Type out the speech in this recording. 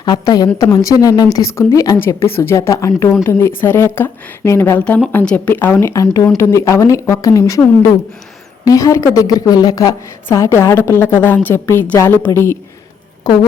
అత్త ఎంత మంచి నిర్ణయం తీసుకుంది అని చెప్పి సుజాత అంటూ ఉంటుంది. సరే అక్క నేను వెళ్తాను అని చెప్పి అవని అంటూ ఉంటుంది. అవని ఒక్క నిమిషం ఉండు. నిహారిక దగ్గరికి వెళ్ళాక సాటి ఆడపిల్ల కదా అని చెప్పి జాలిపడి కొవ్వు.